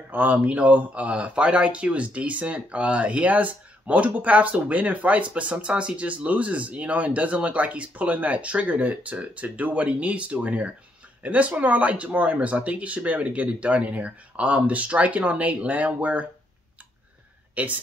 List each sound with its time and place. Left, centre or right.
0.1 s speech: right
17.6 s speech: right